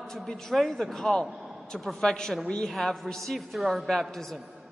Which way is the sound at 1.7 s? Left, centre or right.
Centre.